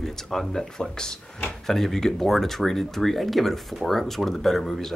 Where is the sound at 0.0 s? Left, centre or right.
Centre.